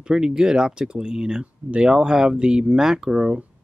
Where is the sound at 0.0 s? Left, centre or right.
Centre.